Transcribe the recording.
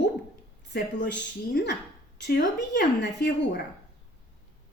Куб – це площинна чи об'ємна фігура?